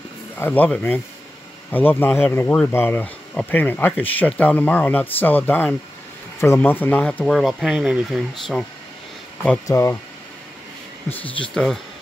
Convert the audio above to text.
I love it, man. I love not having to worry about a payment. I could shut down tomorrow, not sell a dime for the month and not have to worry about paying anything. So, but this is just a